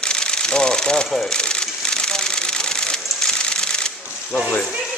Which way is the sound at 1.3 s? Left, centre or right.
Centre.